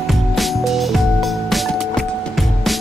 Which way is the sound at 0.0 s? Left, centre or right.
Centre.